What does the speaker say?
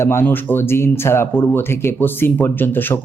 মানুষ ও জিন ছাড়া পূর্ব থেকে পশ্চিম পর্যন্ত সকল।